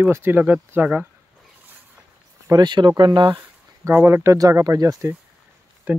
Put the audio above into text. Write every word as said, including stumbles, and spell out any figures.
वस्तीलगत जागा. बऱ्याचशा लोकांना गावाला टच जागा पाहिजे असते.